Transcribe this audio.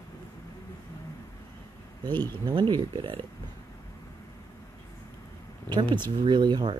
Hey, no wonder you're good at it. Trumpet's really hard.